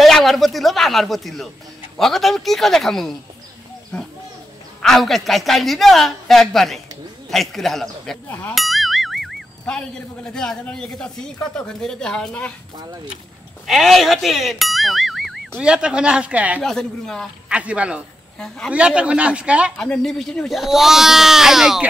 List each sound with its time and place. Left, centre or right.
0.0 s speech: centre
4.8 s speech: centre
8.3 s speech: centre
8.5 s music: centre
10.7 s speech: centre
13.7 s speech: centre
15.6 s a man's voice: centre
16.6 s speech: centre
17.5 s a man's voice: centre
19.8 s speech: centre